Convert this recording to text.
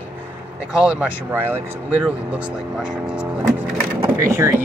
They call it mushroom rhyolite because it literally looks like mushrooms, these plinies. Here.